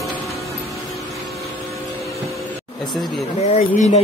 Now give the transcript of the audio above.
SSD.